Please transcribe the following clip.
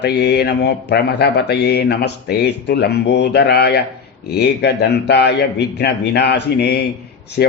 నమో ప్రమథపతయే నమస్తేస్తు లంబోదరాయ ఏకదంతాయ విఘ్న వినాశినే.